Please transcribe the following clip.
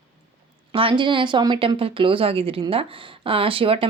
ಆಂಜನೇಯ ಸ್ವಾಮಿ temple close ಆಗಿದ್ದರಿಂದ ಶಿವ.